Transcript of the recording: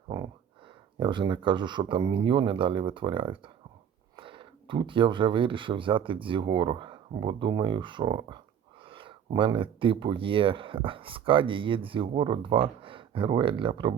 О, я вже не кажу, що там міньйони далі витворяють. Тут я вже вирішив взяти Дзігоро, бо думаю, що в мене типу є Скаді, є Дзігоро, два герої для.